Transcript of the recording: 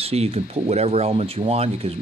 You can put whatever elements you want. You can